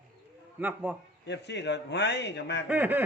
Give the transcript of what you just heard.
มักบ่ FC ก็ไว้ก็มาก